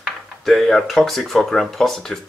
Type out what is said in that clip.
They are toxic for gram-positive